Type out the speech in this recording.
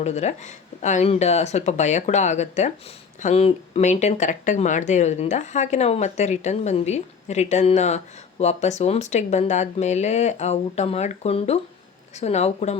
ನೋಡಿದ್ರೆ. ಆ್ಯಂಡ್ ಸ್ವಲ್ಪ ಭಯ ಕೂಡ ಆಗುತ್ತೆ ಹಂಗೆ ಮೇಂಟೈನ್ ಕರೆಕ್ಟಾಗಿ ಮಾಡದೇ ಇರೋದ್ರಿಂದ. ಹಾಗೆ ನಾವು ಮತ್ತೆ ರಿಟರ್ನ್ ಬಂದ್ವಿ. ರಿಟರ್ನ್ ವಾಪಸ್ ಹೋಮ್ ಸ್ಟೇಗೆ ಬಂದಾದಮೇಲೆ ಊಟ ಮಾಡಿಕೊಂಡು, ಸೊ ನಾವು ಕೂಡ.